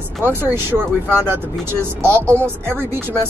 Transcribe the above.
Long story short, we found out the beaches, almost every beach in